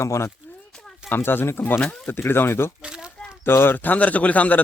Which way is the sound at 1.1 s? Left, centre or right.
Left.